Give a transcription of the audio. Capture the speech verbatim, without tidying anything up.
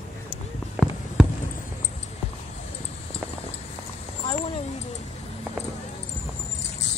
I want to read it.